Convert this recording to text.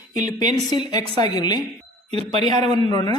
ಇಲ್ಲಿ pencil X ಆಗಿರಲಿ. ಇದ್ರ ಪರಿಹಾರವನ್ನು ನೋಡೋಣ.